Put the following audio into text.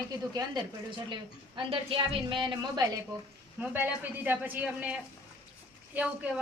કીધું કે અંદર પડ્યું છે, એટલે અંદરથી આવીને મેં એને મોબાઈલ આપ્યો. મોબાઈલ આપી દીધા પછી અમને એવું કહેવા.